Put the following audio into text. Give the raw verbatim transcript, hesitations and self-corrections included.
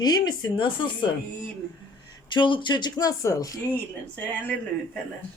İyi misin? Nasılsın? İyiyim. Çoluk çocuk nasıl? İyiler, seninle öpeler.